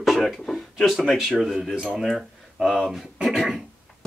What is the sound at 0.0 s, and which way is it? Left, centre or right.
Speech, centre.